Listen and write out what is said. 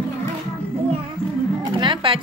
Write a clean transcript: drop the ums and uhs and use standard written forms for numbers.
Kenapa?